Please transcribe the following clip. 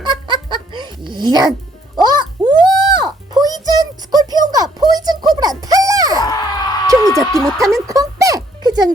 이런. 우와! 포이즌 스콜피온과 포이즌 코브라 탈락! 종이 잡기 못하면 콩빼! 그 정도.